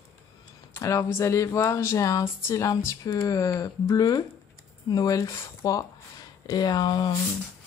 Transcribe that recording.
Alors vous allez voir, j'ai un style un petit peu bleu, Noël froid, et un